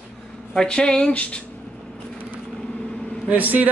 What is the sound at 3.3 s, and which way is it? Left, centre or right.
Speech, right.